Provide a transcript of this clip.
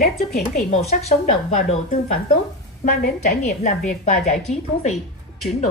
LED giúp hiển thị màu sắc sống động và độ tương phản tốt, mang đến trải nghiệm làm việc và giải trí thú vị. Chuyển đổi.